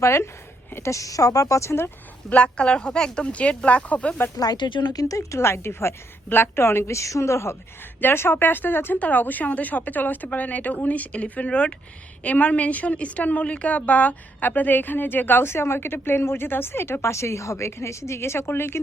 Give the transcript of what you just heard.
পারেন। এটা সবার পছন্দের ব্ল্যাক কালার হবে, একদম জেড ব্ল্যাক হবে, বাট লাইটের জন্য কিন্তু একটু লাইট ডিপ হয়, ব্ল্যাকটা অনেক বেশি সুন্দর হবে। যারা শপে আসতে যাচ্ছেন তারা অবশ্যই আমাদের শপে চলে আসতে পারেন। এটা 19 Elephant Road, MR Mansion, Eastern Mallika, বা আপনাদের এখানে যে গাউসিয়া মার্কেটে প্লেন মসজিদ আছে এটার পাশেই হবে। এখানে এসে জিজ্ঞাসা করলেই কিন্তু।